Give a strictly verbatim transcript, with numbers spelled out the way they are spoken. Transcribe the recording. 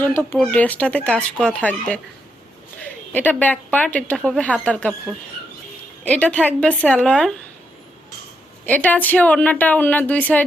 পর্যন্ত পুরো ড্রেসটাতে কাজ করা থাকবে। এটা ব্যাক পার্ট, এটা হবে হাতার কাপড়, এটা থাকবে সালোয়ার। এটা আছে ওড়নাটা, ওড়নার দুই সাইড।